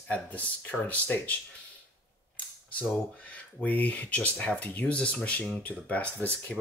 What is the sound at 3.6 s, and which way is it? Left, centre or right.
Speech, left.